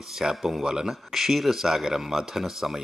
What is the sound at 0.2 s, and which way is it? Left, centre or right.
Speech, centre.